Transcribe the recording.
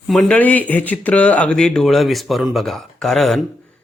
मंडळी, हे चित्र अगदी डोळं विस्फारून बघा, कारण.